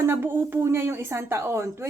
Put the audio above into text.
Nabuo po niya yung isang taon.